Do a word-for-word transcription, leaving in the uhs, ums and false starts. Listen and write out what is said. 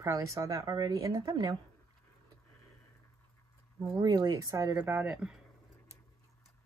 Probably saw that already in the thumbnail. Really excited about it.